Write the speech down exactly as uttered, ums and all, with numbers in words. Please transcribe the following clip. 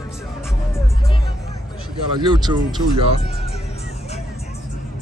She got a YouTube too, y'all.